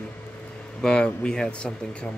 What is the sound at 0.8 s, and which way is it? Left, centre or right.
Speech, centre.